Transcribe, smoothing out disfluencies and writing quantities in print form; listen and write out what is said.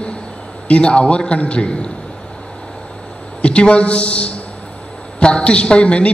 In our country, it was practiced by many.